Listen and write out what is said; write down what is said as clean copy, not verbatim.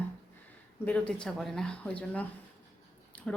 বেরোতে ইচ্ছা করে না, ওই জন্য।